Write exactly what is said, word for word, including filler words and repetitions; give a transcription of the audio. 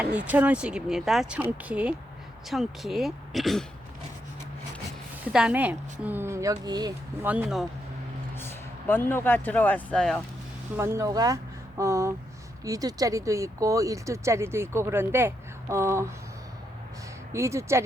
이천 원씩입니다. 청키, 청키. 그 다음에 음, 여기 먼노, 먼노가 들어왔어요. 먼노가 어, 이 두짜리도 있고 일 두짜리도 있고 그런데 어, 이 두짜리.